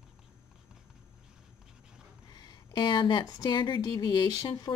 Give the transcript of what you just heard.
And that standard deviation for